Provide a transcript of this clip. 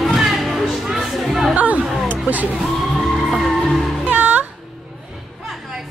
哦，不行。